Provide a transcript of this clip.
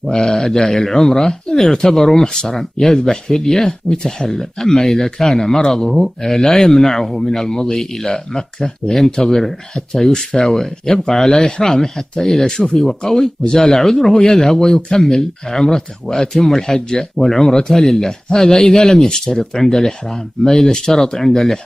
وأداء العمرة، هذا يعتبر محصرا، يذبح فدية ويتحلل. أما إذا كان مرضه لا يمنعه من المضي إلى مكة وينتظر حتى يشفى ويبقى على إحرامه حتى إذا شفي وقوي وزال عذره يذهب ويكمل عمرته، وأتم الحج والعمرة لله. هذا إذا لم يشترط عند الإحرام. أما إذا اشترط عند الإحرام.